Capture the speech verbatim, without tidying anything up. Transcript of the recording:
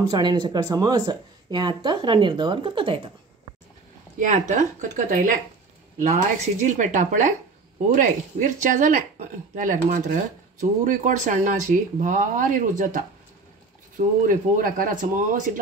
आमसाणेन सकळ समस हें आतां रान्नीर दवर कतकतायता. हें आतां कतकतायलें लायक सिजील पेट्टा पळय पुराय मिरच्या जालें जाल्यार मात्र चूरूय कोडसाण ना अशी भारी रूच जाता. चूरी पुरा करा समस.